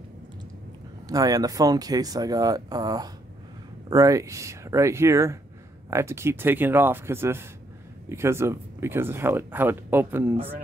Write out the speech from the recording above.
Oh yeah, and the phone case I got right here. I have to keep taking it off because of how it opens.